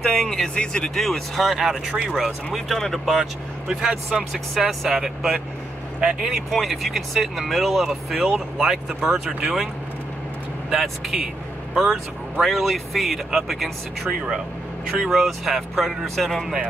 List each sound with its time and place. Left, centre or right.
0.2 s speech: centre
0.6 s speech: centre
3.6 s speech: centre
5.9 s speech: centre
6.5 s speech: centre
11.7 s speech: centre
15.0 s speech: centre